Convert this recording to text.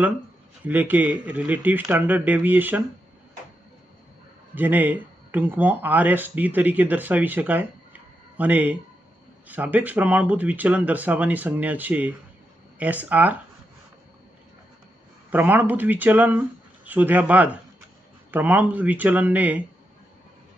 એટલે કે relative standard deviation, જેને ટૂંકમાં RSD તરીકે દર્શાવી શકાય, અને સાપેક્ષ પ્રમાણભૂત વિચલન દર્શાવવાની સંજ્ઞા છે SR. પ્રમાણભૂત વિચલન શોધ્યા બાદ પ્રમાણભૂત વિચલનને